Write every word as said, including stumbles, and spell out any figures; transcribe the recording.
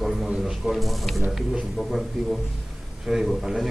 Colmo de los colmos, aunque el artículo es un poco antiguo, yo digo, para el año.